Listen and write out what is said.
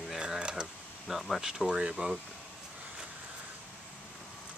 There, I have not much to worry about.